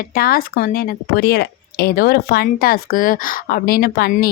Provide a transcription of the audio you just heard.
Task வந்து எனக்கு புரியலை. ஏதோ ஒரு ஃபன் டாஸ்க்கு அப்படின்னு பண்ணி.